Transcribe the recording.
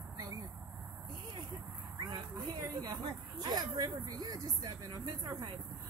Oh, here you go. I have Riverview. Yeah, just step in them. It's all right.